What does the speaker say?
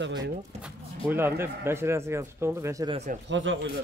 Qo'ylarni basharasiga ham tutganda basharasi ham toza qo'ylar.